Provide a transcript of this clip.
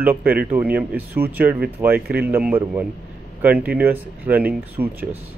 Of peritoneum is sutured with Vicryl number 1 continuous running sutures.